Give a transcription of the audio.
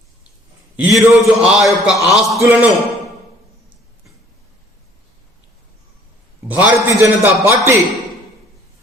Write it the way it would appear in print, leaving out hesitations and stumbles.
ఈరోజు ఆ యొక్క ఆస్తులను భారతీయ జనతా పార్టీ.